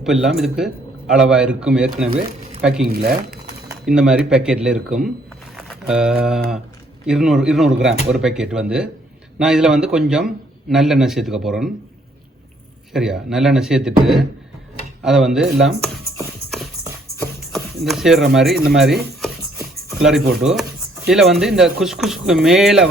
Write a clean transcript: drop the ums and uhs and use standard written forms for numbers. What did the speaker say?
உப்பெல்லாம் இதுக்கு அளவாக இருக்கும். ஏற்கனவே பேக்கிங்கில் இந்த மாதிரி பேக்கெட்டில் இருக்கும். 200 கிராம் ஒரு பேக்கெட் வந்து. நான் இதில் வந்து கொஞ்சம் நல்லெண்ணெய் சேர்த்துக்க போகிறேன். சரியா? நல்லெண்ணெய் சேர்த்துட்டு அதை வந்து எல்லாம் இந்த சேர்ற மாதிரி இந்த மாதிரி கிளறி போட்டு இதில் வந்து இந்த குஸ்குசுக்கு மேலே.